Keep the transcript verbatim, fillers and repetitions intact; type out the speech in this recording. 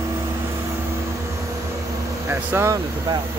That sun is about to